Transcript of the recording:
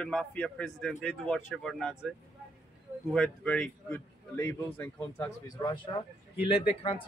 Mafia president Eduard Shevardnadze, who had very good labels and contacts with Russia. He led the country.